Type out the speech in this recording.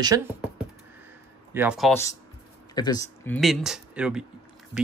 Yeah, of course, if it's mint, it'll be